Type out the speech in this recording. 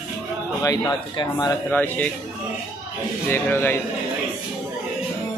तो गाइस आ चुका है हमारा सलाद शेक, देख रहे हो गाइस।